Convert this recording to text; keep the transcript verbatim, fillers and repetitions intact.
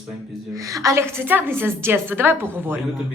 Своїм пізділом. Олег, це тягнеться з дитинства, давай поговоримо. Даю тобі.